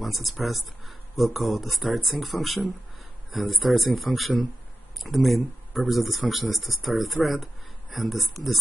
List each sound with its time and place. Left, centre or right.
0.0 s speech: centre
7.2 s speech: right
7.9 s speech: centre